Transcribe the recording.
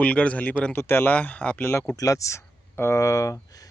फुलगळ झाली, परंतु त्याला आपल्याला कुठलाच.